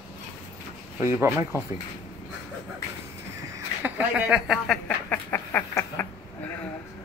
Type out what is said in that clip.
Well, you brought my coffee. Bye, guys.